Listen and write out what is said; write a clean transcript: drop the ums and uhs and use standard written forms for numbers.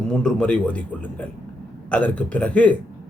3 முறை ஓதிக்கொள்ளுங்கள். அதற்கு பிறகு.